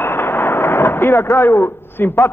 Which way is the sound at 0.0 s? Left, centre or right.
Left.